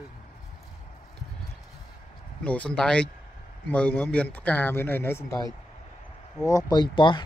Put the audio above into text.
នោះសណ្ដែកមើលមើលមានផ្កាមានអីនៅសណ្ដែកអូពេញប៉ោះ។